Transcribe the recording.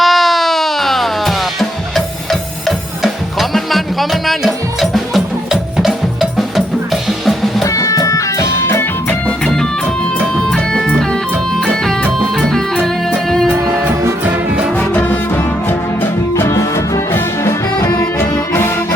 ขอมันๆ ขอมันๆ